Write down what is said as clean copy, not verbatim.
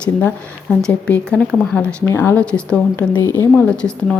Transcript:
అని చెప్పి కనక మహాలక్ష్మి ఆలోచిస్తూ ఉంటుంది. ఏం ఆలోచిస్తున్నావు?